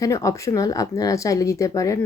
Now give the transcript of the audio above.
এখানে অপশনাল, আপনারা চাইলে দিতে পারেন।